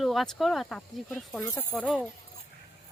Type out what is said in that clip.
Watch করো আর তাড়াতাড়ি করে ফলোটা করো।